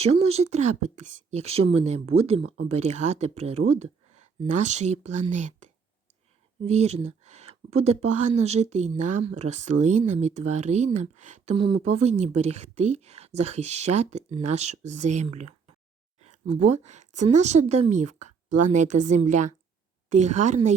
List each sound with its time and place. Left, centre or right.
0.0 s speech: right
16.6 s speech: right
18.2 s a sound: right
18.7 s speech: right